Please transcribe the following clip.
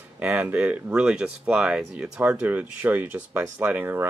And it really just flies. It's hard to show you just by sliding around.